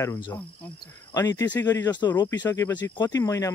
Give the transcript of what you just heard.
हुन्छ। अनि त्यसै गरी जस्तो रोपिसकेपछि कति महिनामा?